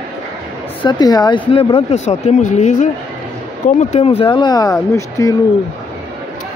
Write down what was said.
R$ 7. Lembrando, pessoal, temos lisa. Como temos ela no estilo.